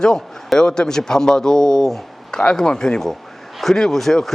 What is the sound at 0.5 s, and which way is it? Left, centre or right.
Speech, centre.